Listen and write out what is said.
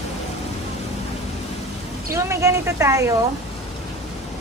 Yung may ganito tayo.